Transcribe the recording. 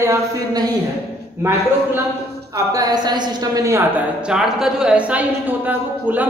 या फिर नहीं है। माइक्रोकूलम आपका एसआई सिस्टम में नहीं आता है। चार्ज का जो एसआई यूनिट होता है वो कूलम।